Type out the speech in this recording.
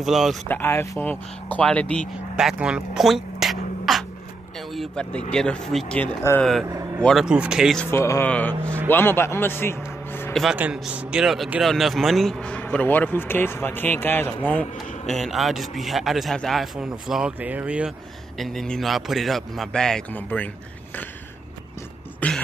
Vlogs with the iPhone quality back on the point. And we about to get a freaking waterproof case for well, I'm gonna see if I can get enough money for the waterproof case. If I can't, guys, I won't. And I just have the iPhone to vlog the area, and then, you know, I put it up in my bag. I'm gonna bring.